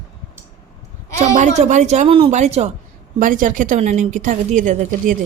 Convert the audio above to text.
চ বাড়ি চ, বাড়ি চ মনু, বাড়ি চ, বাড়ি চ, আর খেতে হবে না নিমকি, থাক, দিয়ে দে ওদেরকে, দিয়ে দে।